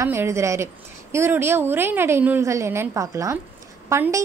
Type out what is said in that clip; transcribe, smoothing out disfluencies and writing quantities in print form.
எழுதுறாரு. இவருடைய உரைநடை நூல்கள் என்னன்னு பார்க்கலாம். பண்டை